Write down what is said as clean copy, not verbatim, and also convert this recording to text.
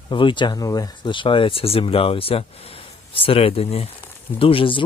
Витягнули, лишається земля ось всередині. Дуже зручно.